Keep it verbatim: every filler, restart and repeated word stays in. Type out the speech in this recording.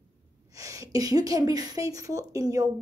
If you can be faithful in your